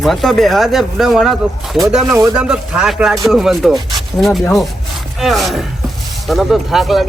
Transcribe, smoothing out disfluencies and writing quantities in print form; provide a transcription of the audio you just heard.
મને તો બેહા દે મને તો હોદામ ને હોદામ તો થાક લાગ્યો મને તો. ના, બેહો. તને તો થાક લાગે.